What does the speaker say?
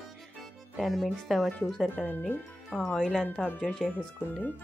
10 minutes తర్వాత చూసారు కదండి, ఆ ఆయిల్ అంతా అబ్జర్వ్ చేసేసుకుంది.